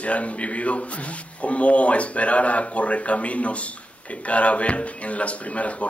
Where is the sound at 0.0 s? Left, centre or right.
Left.